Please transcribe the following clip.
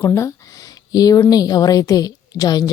ఈవిడ్ని ఎవరైతే జాయిన్.